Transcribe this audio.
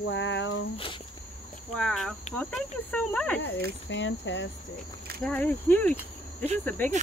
Wow. Wow. Well, thank you so much. That is fantastic. That is huge. This is the biggest.